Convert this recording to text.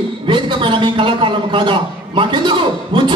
వేదిక పైన మీ కళాకారులం కాదా? మాకెందుకు?